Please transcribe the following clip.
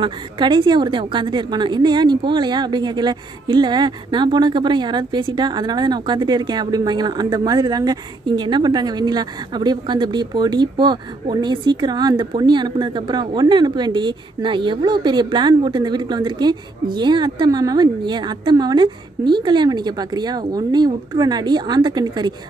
கடைசியாக ஒருத்தன் உட்காந்துட்டே இருப்பானா, என்னையா நீ போகலையா அப்படின்னு கேட்கல, இல்லை நான் போனதுக்கப்புறம் யாராவது பேசிட்டா அதனால தான் நான் உட்காந்துட்டே இருக்கேன் அப்படிம்பாங்களாம். அந்த மாதிரி தாங்க இங்கே என்ன பண்ணுறாங்க, வெண்ணிலா அப்படியே உட்காந்து அப்படியே போடி போ, உன்னைய சீக்கிரம் அந்த பொண்ணி அனுப்புனதுக்கப்புறம் ஒன்றை அனுப்ப வேண்டி, நான் எவ்வளோ பெரிய பிளான் போட்டு இந்த வீட்டுக்குள்ள வந்திருக்கேன், ஏன் அத்தை மாமாவை என் அத்தை மாவனை நீ கல்யாணம் பண்ணிக்க பார்க்குறியா, உன்னையும் விட்டுருவ நாடி ஆந்த கண்ணிக்காரி.